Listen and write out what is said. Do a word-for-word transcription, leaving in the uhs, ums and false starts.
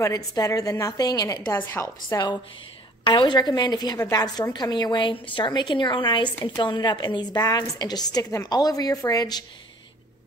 But it's better than nothing, and it does help. So I always recommend if you have a bad storm coming your way, start making your own ice and filling it up in these bags and just stick them all over your fridge.